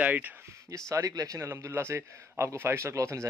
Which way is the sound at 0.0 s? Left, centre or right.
Right.